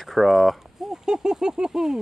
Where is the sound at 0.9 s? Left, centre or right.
Centre.